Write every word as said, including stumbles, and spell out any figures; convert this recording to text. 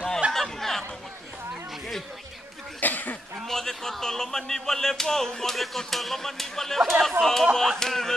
Mode kotolo mani vale bo, mode kotolo mani vale bo, sa.